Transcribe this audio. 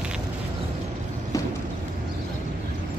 (no speech)